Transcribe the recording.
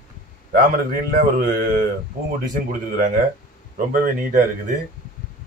ராமர் கிரீனில் ஒரு பூ டிசைன் கொடுத்துருக்குறாங்க. ரொம்பவே நீட்டாக இருக்குது.